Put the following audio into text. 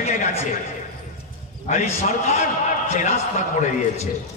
ভেঙে গেছে, আর এই সরকার সেই রাস্তা করে দিয়েছে।